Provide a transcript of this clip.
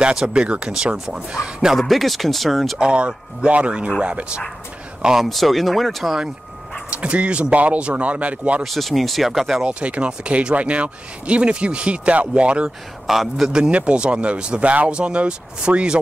That's a bigger concern for them. Now, the biggest concerns are watering your rabbits. So in the wintertime, if you're using bottles or an automatic water system, you can see I've got that all taken off the cage right now. Even if you heat that water, the nipples on those, the valves on those, freeze.